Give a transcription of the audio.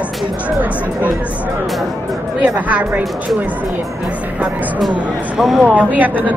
The truancy piece. We have a high rate of truancy in DC public schools. Come on. And we have to look